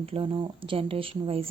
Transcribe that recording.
ఇంట్లోనో generation wise.